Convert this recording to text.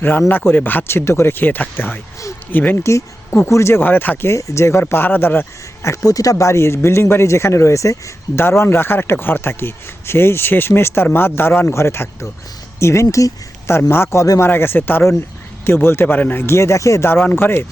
রান্না করে ভাত সিদ্ধ করে খেয়ে থাকতে হয়। ইভেন কি কুকুর যে ঘরে থাকে, যে ঘর পাহারাদার, এক প্রতিটা বাড়ি বিল্ডিং বাড়ি যেখানে রয়েছে দারোয়ান রাখার একটা ঘর থাকে, সেই শেষমেশ তার মা দারোয়ান ঘরে থাকতো। ইভেন কি তার মা কবে মারা গেছে তারও কেউ বলতে পারে না। গিয়ে দেখে দারোয়ান ঘরে।